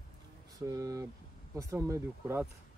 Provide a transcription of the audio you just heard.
Să păstrăm mediul curat.